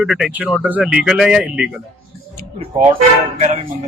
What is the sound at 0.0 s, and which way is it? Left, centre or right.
Speech, centre.